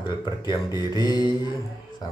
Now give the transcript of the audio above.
Sambil berdiam diri.